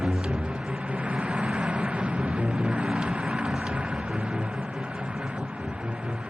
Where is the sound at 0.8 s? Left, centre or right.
Right.